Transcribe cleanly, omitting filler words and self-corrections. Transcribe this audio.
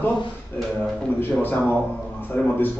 Come dicevo, saremo a disposizione.